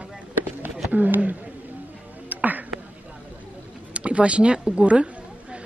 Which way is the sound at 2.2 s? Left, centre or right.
Right.